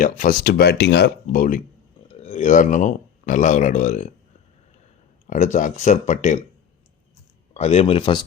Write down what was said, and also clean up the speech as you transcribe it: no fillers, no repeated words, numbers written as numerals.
First batting R bowling எதாக இருந்தாலும் நல்லா விளையாடுவார். அடுத்து அக்சர் பட்டேல், அதே மாதிரி ஃபஸ்ட்.